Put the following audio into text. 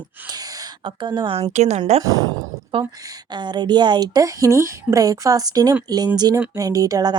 ഒക്കെ ഒന്ന് വാങ്ങിക്കുന്നുണ്ട്. അപ്പം റെഡിയായിട്ട് ഇനി ബ്രേക്ക്ഫാസ്റ്റിനും ലഞ്ചിനും വേണ്ടിയിട്ടുള്ള.